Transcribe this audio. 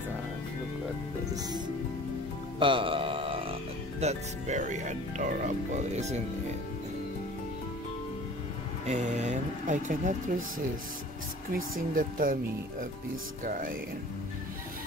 Gosh, look at this. That's very adorable, isn't it? And I cannot resist squeezing the tummy of this guy.